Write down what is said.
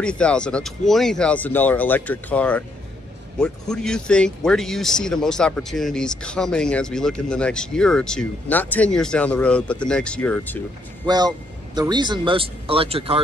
$30,000, a $20,000 electric car. Who do you think, where do you see the most opportunities coming as we look in the next year or two? Not 10 years down the road, but the next year or two. Well, the reason most electric cars